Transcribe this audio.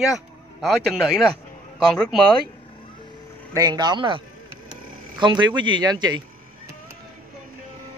Nhá. Đó, chân nỉ nè, còn rất mới. Đèn đóm nè, không thiếu cái gì nha anh chị.